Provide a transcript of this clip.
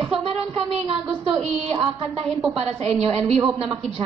So meron kami nga gusto i-kantahin po para sa inyo and we hope na makijam.